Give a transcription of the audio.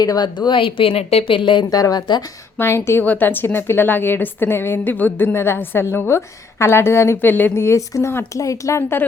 ఏడవద్దు, అయిపోయినట్టే పెళ్ళి అయిన తర్వాత. మా ఇంటికి పోతాను చిన్నపిల్లలాగా ఏడుస్తున్నావేంది, బుద్ధున్నదా అసలు నువ్వు, అలాంటి దానికి పెళ్ళి ఎందుకు చేసుకున్నావు అట్లా ఇట్లా అంటారు.